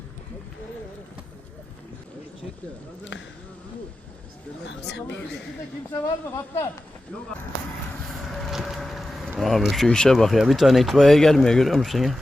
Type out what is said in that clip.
Abi şu işe bak ya. Bir tane itfaiye gelmiyor, görüyor musun ya?